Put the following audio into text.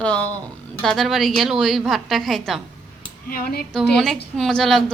তো দাদার বাড়ি গেলে ওই ভাতটা খাইতাম। হ্যাঁ, অনেক তো অনেক মজা লাগতো।